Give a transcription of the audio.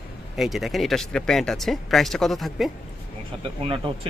এই যে দেখেন, এটার সাথে প্যান্ট আছে। প্রাইসটা কত থাকবে? এবং সাথে ওড়নাটা হচ্ছে।